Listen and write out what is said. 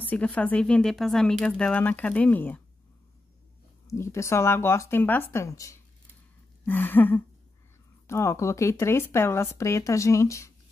Consiga fazer e vender pras amigas dela na academia. E o pessoal lá gosta, tem bastante. Ó, coloquei 3 pérolas pretas, gente.